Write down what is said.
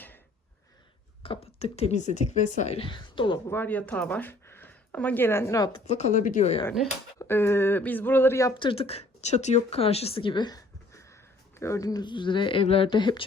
Kapattık, temizledik vesaire. Dolabı var, yatağı var. Ama gelen rahatlıkla kalabiliyor yani. Biz buraları yaptırdık. Çatı yok karşısı gibi. Gördüğünüz üzere evlerde hep